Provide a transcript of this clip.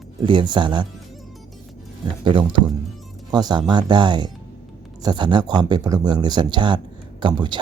เหรียญสหรัฐ นะไปลงทุนก็สามารถได้ สถานะความเป็นพลเมืองหรือสัญชาติกัมพูชา